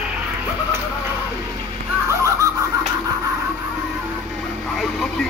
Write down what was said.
I'm looking.